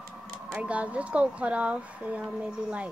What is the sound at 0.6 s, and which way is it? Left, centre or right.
Speech, centre.